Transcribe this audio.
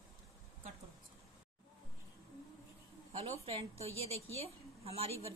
Cut करो। Hello friend, तो ये देखिए हमारी।